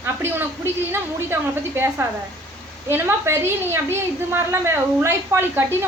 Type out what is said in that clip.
அப்படி உனக்கு பிடிக்கலன்னா மூடிட்டு அவங்கள பற்றி பேசாத. என்னமோ பெரிய நீ அப்படியே இது மாதிரிலாம் உழைப்பாளி, கடின.